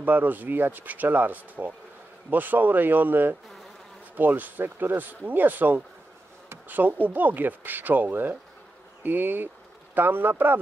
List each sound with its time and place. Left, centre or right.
0.0 s speech: right